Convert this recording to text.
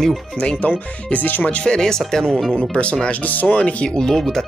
Né? Então existe uma diferença até no personagem do Sonic, o logo da